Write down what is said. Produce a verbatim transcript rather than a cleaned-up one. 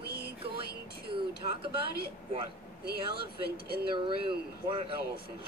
We going to talk about it? What? The elephant in the room. What elephant?